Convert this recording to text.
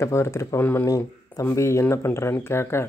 இப்போ ஒருத்தர் ஃபோன் பண்ணி தம்பி என்ன பண்ணுறேன்னு கேட்க.